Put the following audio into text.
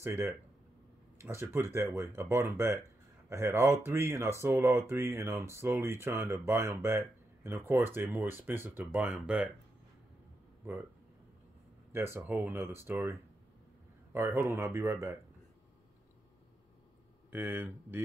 Say that. I should put it that way. I bought them back. I had all three and I sold all three, and I'm slowly trying to buy them back. And of course, they're more expensive to buy them back. But that's a whole nother story. All right, hold on. I'll be right back. And the